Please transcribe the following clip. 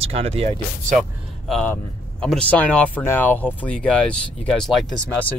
kind of the idea. So I'm going to sign off for now. Hopefully you guys like this message.